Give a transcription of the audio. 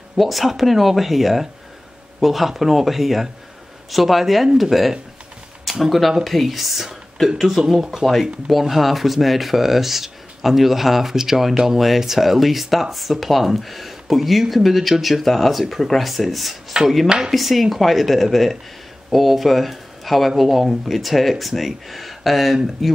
What's happening over here will happen over here. So by the end of it, I'm going to have a piece that doesn't look like one half was made first and the other half was joined on later. At least that's the plan. But you can be the judge of that as it progresses. So you might be seeing quite a bit of it over however long it takes me. You